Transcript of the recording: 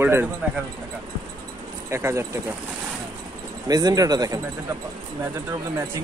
Golden. 1000 টাকা। 1000 টাকা। মেজেন্টাটা দেখেন, ম্যাজেন্টার মধ্যে ম্যাচিং।